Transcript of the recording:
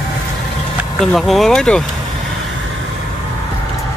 Dann machen wir mal weiter.